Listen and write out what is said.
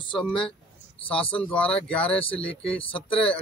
उत्सव में शासन द्वारा 11 से लेकर 17।